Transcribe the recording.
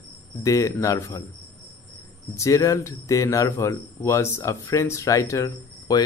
De Nerval. Gerald de Nerval was a French writer, poet.